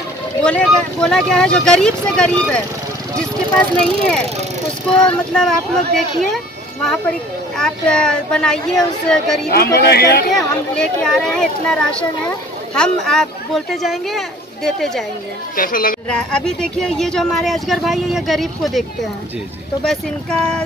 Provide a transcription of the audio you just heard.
बोला गया है जो गरीब से गरीब है, जिसके पास नहीं है, उसको मतलब आप लोग देखिए वहाँ पर आप बनाइए, उस गरीबी को देख करके हम लेके आ रहे हैं, इतना राशन है, हम आप बोलते जाएंगे देते जाएंगे। कैसा लग रहा है? अभी देखिए ये जो हमारे अजगर भाई है ये गरीब को देखते हैं, जी। तो बस इनका।